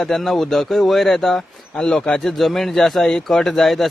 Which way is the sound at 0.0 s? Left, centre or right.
Centre.